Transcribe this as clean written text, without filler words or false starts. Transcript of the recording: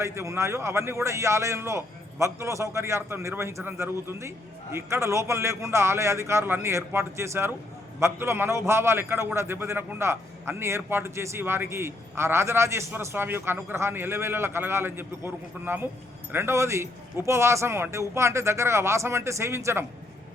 అయితే ఉన్నాయో అవన్నీ కూడా ఈ ఆలయంలో భక్తుల సౌకర్యార్థం నిర్వహించడం జరుగుతుంది. ఇక్కడ లోపం లేకుండా ఆలయ అధికారులు అన్ని ఏర్పాటు చేశారు. భక్తుల మనోభావాలు ఎక్కడ కూడా దెబ్బతినకుండా అన్ని ఏర్పాటు చేసి వారికి ఆ రాజరాజేశ్వర స్వామి యొక్క అనుగ్రహాన్ని ఎల్లవేళలా కలగాలని చెప్పి కోరుకుంటున్నాము. రెండవది ఉపవాసము అంటే ఉప అంటే దగ్గరగా, వాసం అంటే సేవించడం.